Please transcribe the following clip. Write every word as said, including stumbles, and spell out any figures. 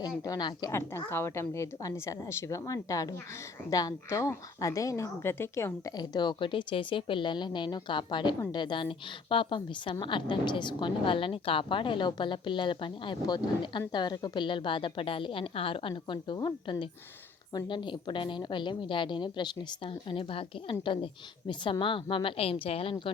ఏంటో నాకే అర్థం కావటం లేదు అని సదాశివం అంటాడు. దాంతో అదే నేను బ్రతికి ఉంటే ఏదో ఒకటి చేసి పిల్లల్ని నేను కాపాడి ఉండేదాన్ని. పాపం మిస్సమ్మ అర్థం చేసుకొని వాళ్ళని కాపాడే లోపల పిల్లల పని అయిపోతుంది. అంతవరకు పిల్లలు బాధపడాలి అని ఆరు అనుకుంటూ ఉంటుంది. ఉండండి, ఇప్పుడే నేను వెళ్ళి మీ డాడీని ప్రశ్నిస్తాను అని భాగ్య అంటుంది. మిస్సమ్మ మమ్మల్ని ఏం చేయాలనుకుంటున్నారు?